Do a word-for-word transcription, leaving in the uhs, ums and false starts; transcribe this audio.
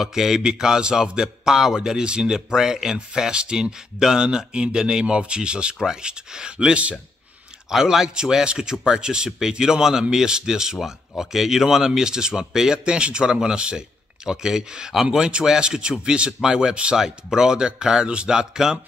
Okay, because of the power that is in the prayer and fasting done in the name of Jesus Christ. Listen, I would like to ask you to participate. You don't want to miss this one, okay? You don't want to miss this one. Pay attention to what I'm going to say, okay? I'm going to ask you to visit my website, brother carlos dot com.